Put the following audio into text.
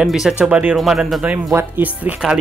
Bisa coba di rumah dan tentunya membuat istri kalian.